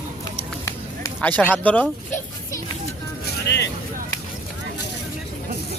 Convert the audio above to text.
আয়সার হাত ধরো।